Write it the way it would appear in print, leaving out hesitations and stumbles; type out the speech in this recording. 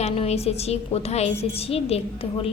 কেন এসেছি, কোথায় এসেছি দেখতে হলে।